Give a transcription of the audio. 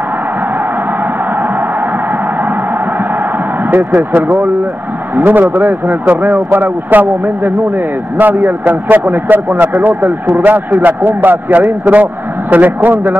Ese es el gol número 3 en el torneo para Gustavo Méndez Núñez. Nadie alcanzó a conectar con la pelota, el zurdazo y la comba hacia adentro. Se le esconde la